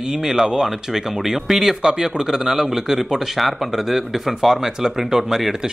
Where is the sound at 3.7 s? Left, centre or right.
Centre.